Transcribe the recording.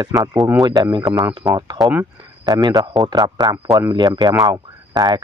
Smartphone មួយដែលមានកម្លាំងថ្មធំដែលមានរហូតដល់5000មីលីអាំពែម៉ោងដែល។